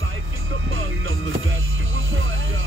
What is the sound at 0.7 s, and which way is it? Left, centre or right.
Music, right.